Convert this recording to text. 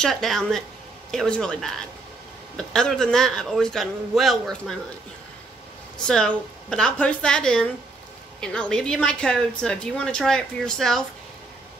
Shutdown that it was really bad. But other than that, I've always gotten well worth my money. So, but I'll post that in, and I'll leave you my code. So if you want to try it for yourself,